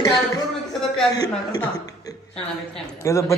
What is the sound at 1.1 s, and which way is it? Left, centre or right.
Speech, centre.